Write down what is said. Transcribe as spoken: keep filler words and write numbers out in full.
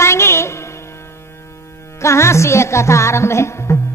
बताएंगे कहां से यह कथा आरंभ है।